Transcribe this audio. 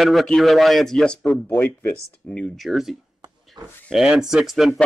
Rookie Reliance, Jesper Boqvist, New Jersey. And sixth and